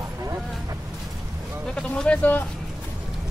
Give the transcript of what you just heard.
Kita ketemu besok.